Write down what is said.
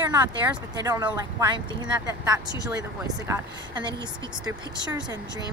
They're not theirs, but they don't know like why I'm thinking that. That's usually the voice of God. And then he speaks through pictures and dreams.